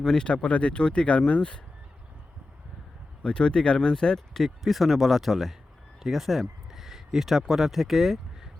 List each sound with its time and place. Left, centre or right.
0.0 s speech: centre
3.2 s speech: centre